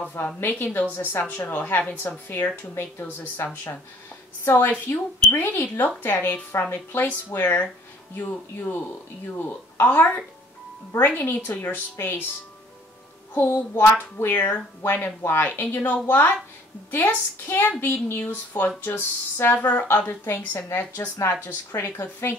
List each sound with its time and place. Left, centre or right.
0.0 s speech: left
13.3 s speech: left